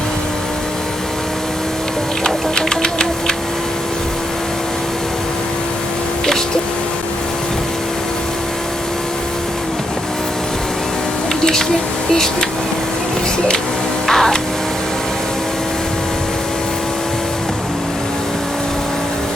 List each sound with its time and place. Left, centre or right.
2.2 s music: centre
12.1 s speech: centre
14.1 s speech: centre